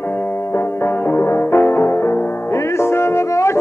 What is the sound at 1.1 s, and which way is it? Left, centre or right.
Music, left.